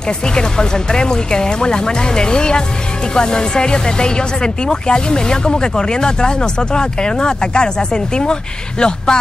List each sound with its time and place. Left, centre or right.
0.3 s speech: centre